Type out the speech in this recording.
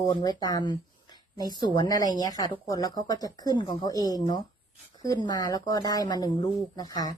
นไว้ตาม ในสวนอะไรเงี้ยค่ะ ทุกคนแล้วเขาก็จะขึ้นของเขาเองเนาะ ขึ้นมาแล้วก็ได้มาหนึ่งลูกนะคะ